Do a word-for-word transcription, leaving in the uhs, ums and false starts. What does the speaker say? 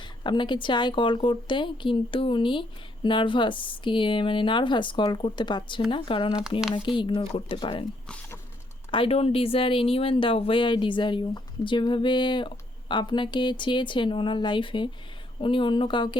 আপনাকে চায় কল করতে, কিন্তু উনি নার্ভাস কি মানে নার্ভাস, কল করতে পারছেন না, কারণ আপনি ওনাকে ইগনোর করতে পারেন। I don't desire anyone the way I desire you. যেভাবে আপনাকে চেয়েছেন ওনার লাইফে, উনি অন্য কাউকে।